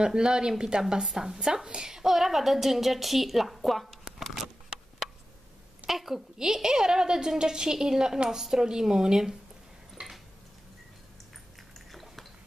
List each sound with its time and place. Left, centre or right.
0.0 s a woman's voice: centre
2.0 s a woman's voice: centre
5.9 s a woman's voice: centre
11.9 s dishes: centre